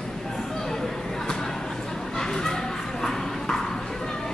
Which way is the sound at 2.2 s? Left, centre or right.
Centre.